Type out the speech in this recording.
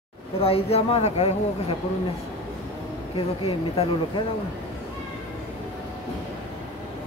Pero ahí ya vamos a sacar el jugo que sea por un mes. Que es lo que mitad lo queda, güey.